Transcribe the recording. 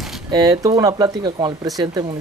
Tuvo una plática con el presidente municipal.